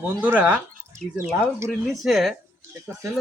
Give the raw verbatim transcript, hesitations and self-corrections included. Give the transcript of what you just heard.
বন্ধুরা, এই যে লাউ গুড়ির নিচে একটা ছেলে।